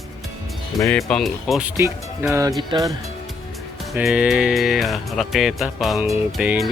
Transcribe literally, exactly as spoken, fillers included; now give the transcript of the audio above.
May pang acoustic na guitar. May ah, raketa pang tennis.